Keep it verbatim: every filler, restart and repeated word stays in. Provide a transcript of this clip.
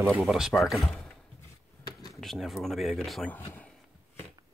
A little bit of sparking, which is never gonna be a good thing.